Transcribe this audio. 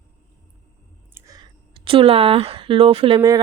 চুলা লো ফ্লেমে।